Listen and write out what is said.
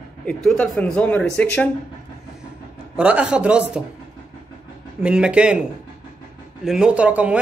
ال total في نظام ال resection اخد رصده من مكانه للنقطة رقم.